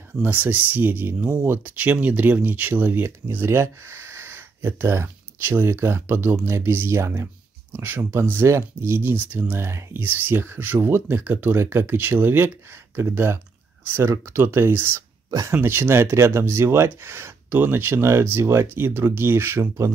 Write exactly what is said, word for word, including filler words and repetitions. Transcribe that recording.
на соседей. Ну вот, чем не древний человек? Не зря это человекоподобные обезьяны. Шимпанзе единственное из всех животных, которое, как и человек, когда кто-то из начинает рядом зевать, то начинают зевать и другие шимпанзе.